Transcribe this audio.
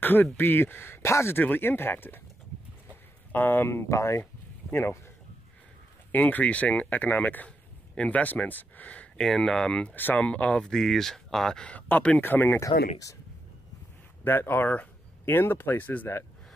Could be positively impacted by, you know, increasing economic investments in some of these up-and-coming economies that are in the places that